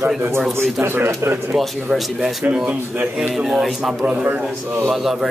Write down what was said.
Put into words what he's done for Boston University basketball, and he's my brother, who I love very.